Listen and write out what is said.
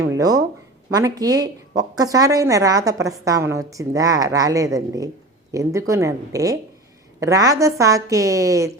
లో మనకి ఒక్కసారైనా రాధ ప్రస్తావన వచ్చిందా? రాలేదండి. ఎందుకనంటే రాధ సాకే.